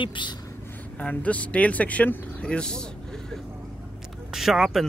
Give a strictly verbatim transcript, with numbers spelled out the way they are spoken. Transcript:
And this tail section is sharp and